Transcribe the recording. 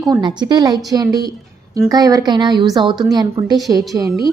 మీకు నచ్చితే లైక్ చేయండి, ఇంకా ఎవరికైనా యూజ్ అవుతుంది అనుకుంటే షేర్ చేయండి.